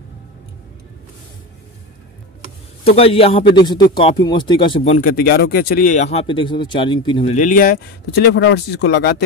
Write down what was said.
तो गाइस यहाँ पे देख सकते हो काफी मस्त तरीका से बन के तैयार हो गया। चलिए यहाँ पे देख सकते हो चार्जिंग पिन हमने ले लिया है। तो चलिए फटाफट से इसको लगाते।